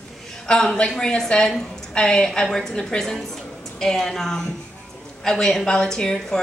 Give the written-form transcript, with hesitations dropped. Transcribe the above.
Like Maria said, I worked in the prisons, and I went and volunteered for